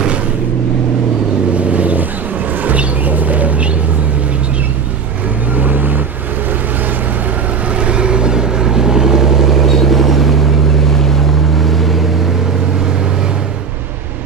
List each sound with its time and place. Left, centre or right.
1.6 s vehicle: right
2.6 s a sound: right
5.6 s vehicle: right
7.8 s vehicle: centre
9.7 s vehicle: centre
11.6 s vehicle: centre